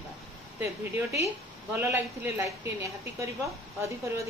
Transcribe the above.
ତ ଭିଡ଼ିଓଟି ଭଲ ଲାଗିଥିଲେ ଲାଇକ୍ଟିଏ ନିହାତି କରିବ, ଅଧିକରୁ ଅଧିକ।